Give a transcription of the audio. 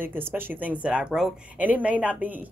Especially things that I wrote, and it may not be